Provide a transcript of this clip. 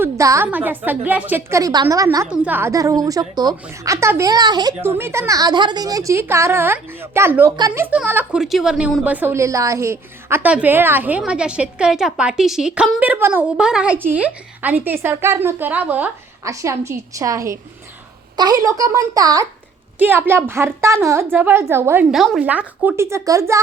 सुद्धा माझ्या सगळ्या शेतकरी बांधवांना तुमचा आधार होऊ शकतो. आता वेळ आहे तुम्ही त्यांना आधार देण्याची, कारण त्या लोकांनीच तुम्हाला खुर्चीवर नेऊन बसवलेलं आहे. आता वेळ आहे माझ्या शेतकऱ्याच्या पाठीशी खंबीरपणे उभं राहायची आणि ते सरकारनं करावं अशी आमची इच्छा आहे. काही लोक म्हणतात की आपल्या भारतानं जवळजवळ 9 लाख कोटीचं कर्ज.